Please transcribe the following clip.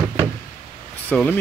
So let me